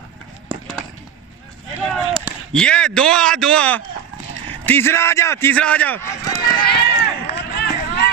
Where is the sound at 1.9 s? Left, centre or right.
Centre.